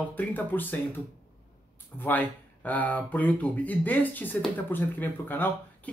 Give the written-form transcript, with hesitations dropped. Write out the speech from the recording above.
30% vai para o YouTube. E deste 70% que vem para o canal, o que